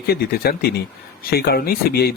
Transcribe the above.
দিতে চান তিনি। সেই কারণেই সিবিআই।